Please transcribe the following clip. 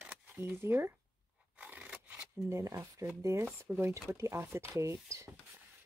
easier. And then after this, we're going to put the acetate.